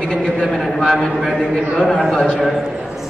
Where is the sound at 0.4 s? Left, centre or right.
Centre.